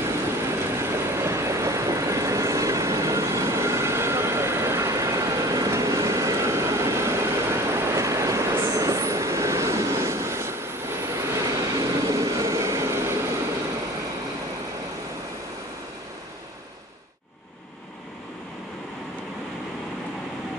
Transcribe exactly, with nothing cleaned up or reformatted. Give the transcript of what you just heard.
(no speech)